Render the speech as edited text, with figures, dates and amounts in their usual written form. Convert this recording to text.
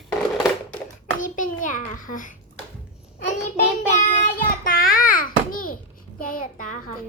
อันนี้เป็นยาค่ะ อันนี้เป็นยาหยอดตา นี่ยาหยอดตาค่ะ